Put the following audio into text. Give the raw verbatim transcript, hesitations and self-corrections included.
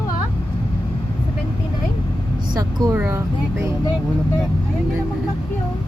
Ah? seventy-nine? Sakura Bay. Ayan yun namang Bagyo.